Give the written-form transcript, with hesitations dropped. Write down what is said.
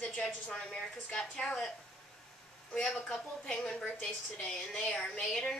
The judges on America's Got Talent. We have a couple of penguin birthdays today, and they are Megan and